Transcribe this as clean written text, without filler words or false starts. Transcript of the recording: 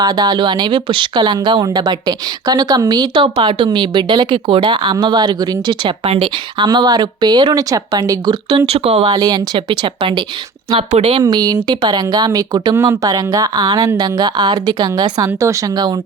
పాదాలు అనేవి పుష్కలంగా ఉండబట్టే. కనుక మీతో పాటు మీ బిడ్డలకి కూడా అమ్మవారి గురించి చెప్పండి, అమ్మవారు పేరును చెప్పండి, గుర్తుంచుకోవాలి అని చెప్పి చెప్పండి. అప్పుడే మీ ఇంటి పరంగా, మీ కుటుంబం పరంగా ఆనందంగా, ఆర్థికంగా సంతోషంగా ఉంటారు.